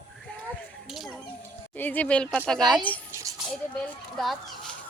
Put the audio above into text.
এই যে বেলপাতা গাছ, এই যে বেল গাছ।